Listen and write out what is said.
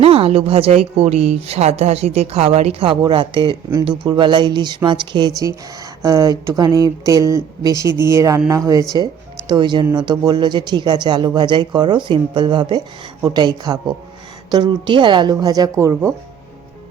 না আলু ভাজাই করি, সাদা সিধে খাবারই খাবো রাতে। দুপুরবেলা ইলিশ মাছ খেয়েছি, একটুখানি তেল বেশি দিয়ে রান্না হয়েছে, তো ওই জন্য তো বললো যে ঠিক আছে আলু ভাজাই করো, সিম্পলভাবে ওটাই খাবো। তো রুটি আর আলু ভাজা করব।